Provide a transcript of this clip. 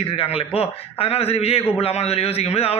இருக்காங்களே இப்போ, அதனால சரி விஜயை கூப்பிடலாமான்னு சொல்லி யோசிக்கும்போது அவர்.